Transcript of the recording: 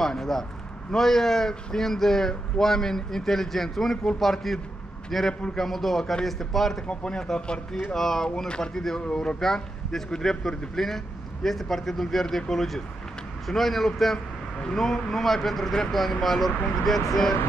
Da. Noi, fiind oameni inteligenți, unicul partid din Republica Moldova care este parte, componentă a unui partid european, deci cu drepturi depline, este Partidul Verde Ecologist. Și noi ne luptăm nu numai pentru dreptul animalelor, cum vedeți,